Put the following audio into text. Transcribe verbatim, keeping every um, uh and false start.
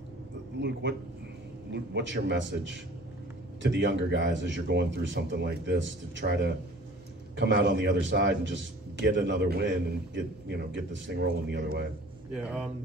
Luke, what Luke, what's your message to the younger guys as you're going through something like this to try to come out on the other side and just get another win and get, you know, get this thing rolling the other way? Yeah, um,